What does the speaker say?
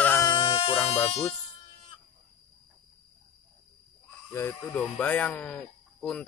Yang kurang bagus yaitu domba yang